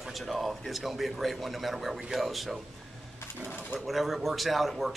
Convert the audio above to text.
At all. It's going to be a great one no matter where we go. So whatever it works out, it works.